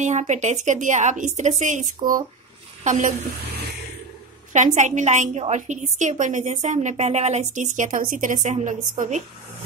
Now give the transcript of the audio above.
यहाँ पे अटैच कर दिया। अब इस तरह से इसको हम लोग फ्रंट साइड में लाएंगे और फिर इसके ऊपर में जैसे हमने पहले वाला स्टिच किया था उसी तरह से हम लोग इसको भी।